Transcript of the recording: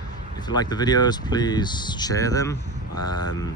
If you like the videos, please share them.